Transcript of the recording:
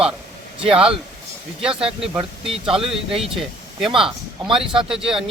જે હાલ વિદ્યા સહાયકની ભરતી ચાલી રહી છે, તેમાં અમારી સાથે જે અન્ય